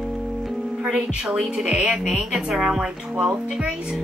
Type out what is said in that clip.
Pretty chilly today. I think it's around like 12 degrees.